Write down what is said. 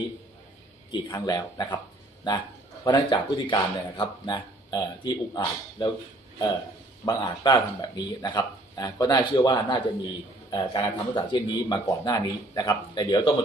กี่ครั้งแล้วนะครับนะเพราะฉะนั้นจากพฤติการเนี่ยนะครับนะ ที่อุกอาจแล้ว บางอาจกล้าทำแบบนี้นะครับนะก็น่าเชื่อว่าน่าจะมีการกระทำลักษณะเช่นนี้มาก่อนหน้านี้นะครับแต่เดี๋ยวต้องมา